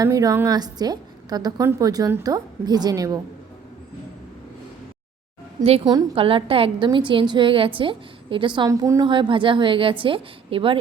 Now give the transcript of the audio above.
আমি রং আসছে ততক্ষণ পর্যন্ত ভেজে নেব। দেখুন, কালারটা একদমই চেঞ্জ হয়ে গেছে, এটা সম্পূর্ণভাবে ভাজা হয়ে গেছে। এবার।